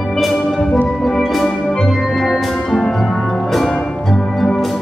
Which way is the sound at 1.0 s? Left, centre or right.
Centre.